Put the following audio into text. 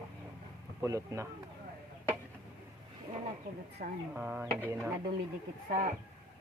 Pulot na. Hindi na napulot sa ano. Ah, hindi na. Na dumidikit sa.